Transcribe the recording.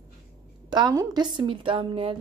ጣዕሙም ደስ የሚል ጣዕም ነው ያለው።